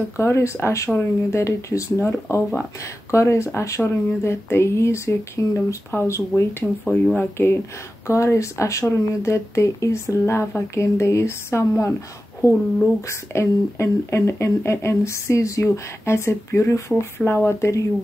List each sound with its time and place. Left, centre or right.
0.2 s speech: left
6.6 s speech: left
7.2 s speech: left
12.4 s speech: left
13.3 s speech: left